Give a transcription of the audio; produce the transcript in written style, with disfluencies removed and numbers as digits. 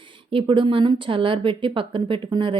ఇప్పుడు మనం చల్లారబెట్టి పక్కన పెట్టుకున్న.